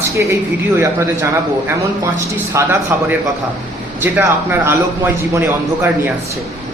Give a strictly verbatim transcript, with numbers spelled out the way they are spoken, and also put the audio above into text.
আজকে এই ভিডিওয় আপনাদের জানাবো এমন পাঁচটি সাদা খাবারের কথা, যেটা আপনার আলোকময় জীবনে অন্ধকার নিয়ে আসছে।